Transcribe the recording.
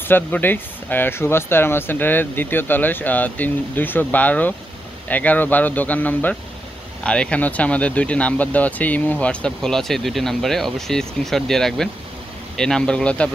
Nusrat boutiques, Suvastu আরামা সেন্টারের দ্বিতীয় তলায়, 212 11 12 দোকান নাম্বার। আর এখানে হচ্ছে আমাদের দুইটি নাম্বার দেওয়া আছে, ইমো হোয়াটসঅ্যাপ খোলা আছে এই দুইটি নাম্বারে, অবশ্যই স্ক্রিনশট দিয়ে রাখবেন। এই নাম্বারগুলোতে আপনারা।